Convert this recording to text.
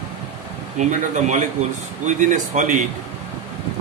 Movement of the molecules within a solid.